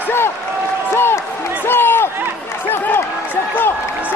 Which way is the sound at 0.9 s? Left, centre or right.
Left.